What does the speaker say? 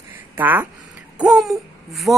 tá? Como